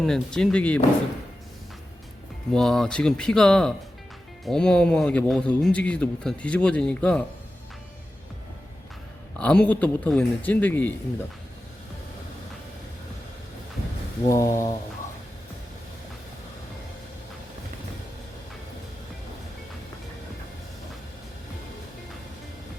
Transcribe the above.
있는 찐득이 모습. 와, 지금 피가 어마어마하게 먹어서 움직이지도 못한, 뒤집어지니까 아무것도 못하고 있는 찐득이입니다. 와.